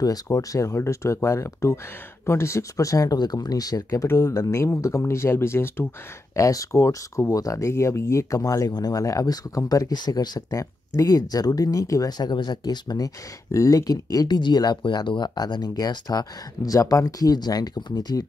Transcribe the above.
to Escorts shareholders to acquire up to 26% of the company share capital. The name of the company shall be changed to Escorts Kubota. देखिए अब ये कमाल एक होने वाला है। अब इसको कंपेयर किससे कर सकते हैं? देखिए ज़रूरी नहीं कि वैसा का वैसा केस बने, लेकिन ATGL आपको याद होगा, अदानी गैस था, जापान की जाइंट कंपनी थी।